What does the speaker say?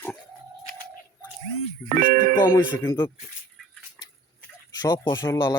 বৃষ্টি কম হয়েছে, কিন্তু সব ফসল।